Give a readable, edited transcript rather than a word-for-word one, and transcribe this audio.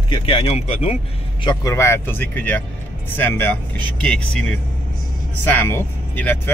Kell nyomkodnunk, és akkor változik ugye szembe a kis kék színű számok, illetve